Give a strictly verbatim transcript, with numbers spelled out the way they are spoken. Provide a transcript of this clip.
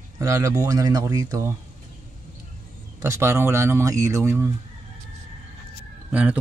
Nalalabuan na rin ako rito. Tapos parang wala nang mga ilaw yung wala na.